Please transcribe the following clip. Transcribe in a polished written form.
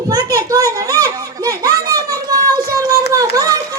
ફાકે તોય લડે, મેદાને મરવા અવસર વરવા મરણ.